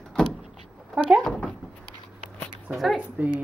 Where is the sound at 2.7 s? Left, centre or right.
Right.